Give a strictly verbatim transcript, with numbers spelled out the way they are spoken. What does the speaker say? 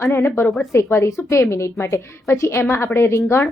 અને એને બરોબર શેકવા દઈશું બે મિનિટ માટે. પછી એમાં આપણે રીંગણ.